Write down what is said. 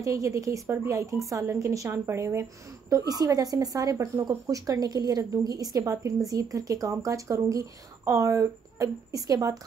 ये देखिए, इस पर भी I think सालन के निशान पड़े हुए हैं। तो इसी वजह से मैं सारे बर्तनों को खुश्क करने के लिए रख दूँगी। इसके बाद फिर मज़ीद घर के काम काज करूँगी और इसके बाद।